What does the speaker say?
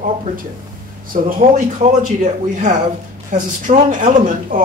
Operative. So the whole ecology that we have has a strong element